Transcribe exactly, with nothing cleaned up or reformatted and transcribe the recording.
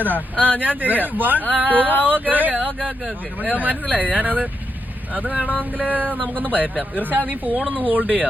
ആ, ഞാൻ ചെയ്യാം. Ready, one, two, okay okay okay okay okay മനസ്സിലായി. ഞാനത് അത് വേണമെങ്കിൽ നമുക്കൊന്ന് പയറ്റാം. ഇർഷാ, നീ ഫോണൊന്ന് ഹോൾഡ് ചെയ്യാം.